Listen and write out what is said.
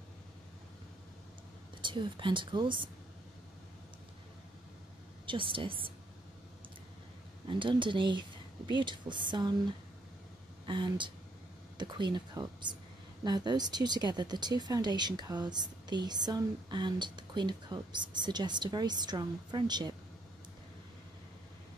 The Two of Pentacles, Justice, and underneath the beautiful Sun and the Queen of Cups. Now those two together, the two foundation cards, the Sun and the Queen of Cups, suggest a very strong friendship.